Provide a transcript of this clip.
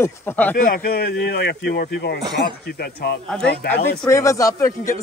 I feel like you need like a few more people on the top to keep that top. I think three of us up there can get the